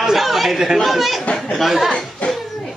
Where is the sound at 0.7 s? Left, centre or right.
Centre.